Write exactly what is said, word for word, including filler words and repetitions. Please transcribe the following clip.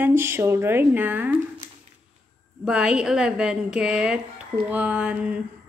And shoulder na. Buy eleven, get one.